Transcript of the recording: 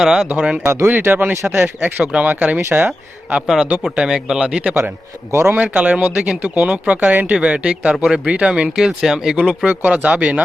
ধরেন 2 লিটার পানির সাথে 100 গ্রাম আকারে মিশায়া আপনারা দুপুর টাইমে একবেলা দিতে পারেন। গরমের কালের মধ্যে কিন্তু কোনো প্রকার অ্যান্টিবায়োটিক, তারপরে ভিটামিন, ক্যালসিয়াম এগুলো প্রয়োগ করা যাবে না।